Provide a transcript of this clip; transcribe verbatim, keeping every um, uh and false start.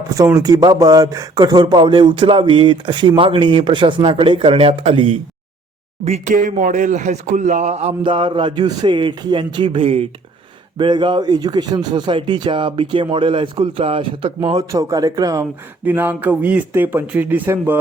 फसवणुकीबाबत कठोर पावले उचलावीत अशी मागणी प्रशासनाकडे करण्यात आली. बी के मॉडेल हायस्कूलला आमदार राजू सेठ यांची भेट. बेळगाव एज्युकेशन सोसायटीच्या बी के मॉडेल हायस्कूलचा शतक महोत्सव कार्यक्रम दिनांक वीस ते पंचवीस डिसेंबर.